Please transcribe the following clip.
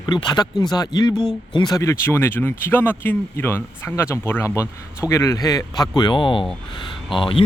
그리고 바닥공사 일부 공사비를 지원해주는 기가 막힌 이런 상가 점포를 한번 소개를 해봤고요.